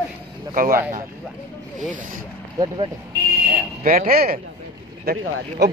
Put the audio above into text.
कौआ ना। बैठे बैठे। बैठे।